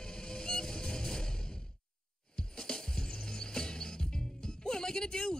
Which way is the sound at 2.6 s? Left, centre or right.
Left.